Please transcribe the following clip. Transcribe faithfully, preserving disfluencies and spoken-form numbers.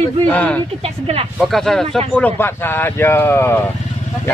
Ha. Kita segelas. Bekas sepuluh baht sahaja.